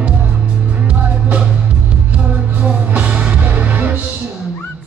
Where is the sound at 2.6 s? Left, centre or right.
Centre.